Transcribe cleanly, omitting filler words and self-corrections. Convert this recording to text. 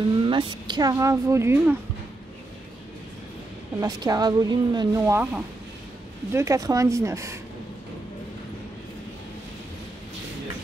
Mascara volume. Le mascara volume noir, 2,99.